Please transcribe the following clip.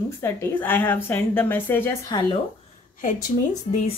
That is, I have sent the message as hello. H means these.